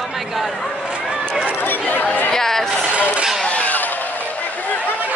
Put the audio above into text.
Oh my god. Yes.